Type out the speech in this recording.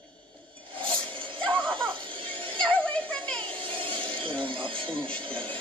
Stop! Get away from me! But I'm not finished yet.